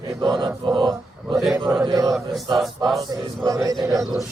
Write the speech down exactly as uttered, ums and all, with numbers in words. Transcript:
І лона Твого, бо Ти породила Христа Спаса і Збавителя душ.